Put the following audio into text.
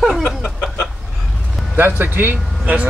That's the key? That's